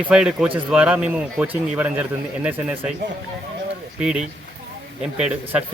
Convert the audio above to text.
Certified coaches ద్వారా మేము coaching ఇవ్వడం జరుగుతుంది. NSNSI, PD, MPEd.